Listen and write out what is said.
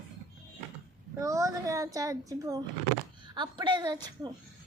రోజుగా చచ్చిపో, అప్పుడే చచ్చిపో.